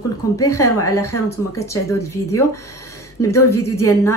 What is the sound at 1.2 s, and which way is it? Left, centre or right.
Speech, centre.